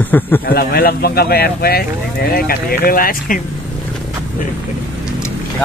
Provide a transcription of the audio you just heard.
Kalau lempeng ka BRP, ini ka dieu heula.